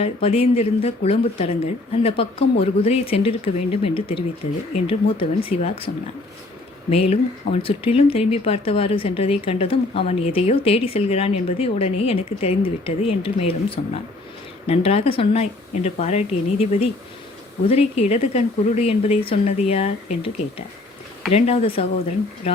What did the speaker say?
பதிந்திருந்த குழம்பு தடங்கள் அந்த பக்கம் ஒரு குதிரை சென்றிருக்க வேண்டும் என்று தெரிவித்தது என்று மூத்தவன் சிவாக் சொன்னான். மேலும் அவன் சுற்றிலும் திரும்பி பார்த்தவாறு சென்றதை கண்டதும் அவன் எதையோ தேடி செல்கிறான் என்பது உடனே எனக்கு தெரிந்துவிட்டது என்று மேலும் சொன்னான். நன்றாக சொன்னாய் என்று பாராட்டிய நீதிபதி, குதிரைக்கு இடது கண் குருடு என்பதை சொன்னது யார் என்று கேட்டார். இரண்டாவது சகோதரன்.